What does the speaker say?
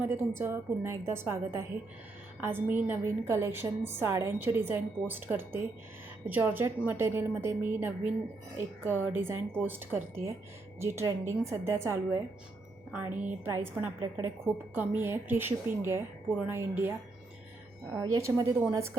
मध्ये तुमचं पुन्हा एकदा स्वागत आहे. आज मी नवीन कलेक्शन साड्यांची डिझाईन पोस्ट करते. जॉर्जेट मटेरियलमध्ये मी नवीन एक डिझाईन पोस्ट करते आहे, जी ट्रेंडिंग सध्या चालू आहे आणि प्राईस पण आपल्याकडे खूप कमी आहे. फ्री शिपिंग आहे पूर्ण इंडिया. याच्यामध्ये दोनच.